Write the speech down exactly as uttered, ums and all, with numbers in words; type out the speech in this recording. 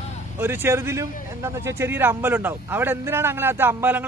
ഒരു ചെറുതിലും എന്താന്ന് വെച്ചാൽ ചെറിയൊരു അമ്പലം ഉണ്ടാവും. അവിടെ എന്തിനാണ് അങ്ങനെ അമ്പലങ്ങൾ?